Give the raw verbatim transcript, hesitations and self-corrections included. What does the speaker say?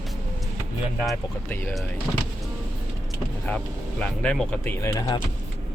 เลื่อนได้ปกติเลย นะครับ หลังได้ปกติเลยนะครับ